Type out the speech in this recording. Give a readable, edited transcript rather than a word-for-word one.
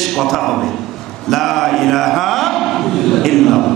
কথা হবে লা ইলাহা ইল্লাল্লাহ।